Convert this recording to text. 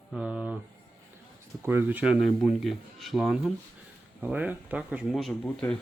З такої звичайної буньки шлангом, але також може бути.